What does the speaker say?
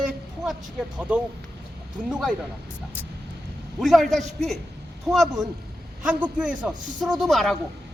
통합 측에 더더욱 분노가 일어납니다. 우리가 알다시피 통합은 한국교회에서 스스로도 말하고